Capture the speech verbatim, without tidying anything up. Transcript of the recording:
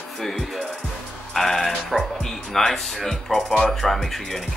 Food. Yeah, yeah. And Proper. Eat nice, Yeah. eat proper, try and make sure you only